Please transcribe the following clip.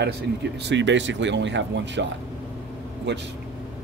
So you basically only have one shot, which